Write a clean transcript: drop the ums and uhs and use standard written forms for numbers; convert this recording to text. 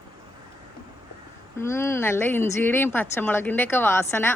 നല്ല ഇഞ്ചിയുടെയും പച്ചമുളകിന്റെ ഒക്കെ വാസന.